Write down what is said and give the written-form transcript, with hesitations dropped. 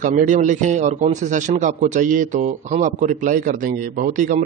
का मीडियम लिखें और कौन से सेशन का आपको चाहिए, तो हम आपको रिप्लाई कर देंगे। बहुत ही कम।